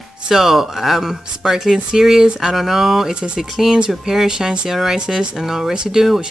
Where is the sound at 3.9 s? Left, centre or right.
Centre.